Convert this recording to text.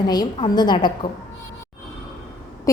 അന്ന് നടക്കും.